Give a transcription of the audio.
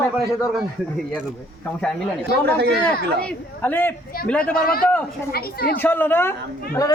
তোমার নাম কি? আলিফ, মিলাইতে পারবা তো ইনশাল্লাহ না?